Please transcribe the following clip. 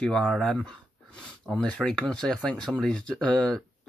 QRM on this frequency. I think somebody's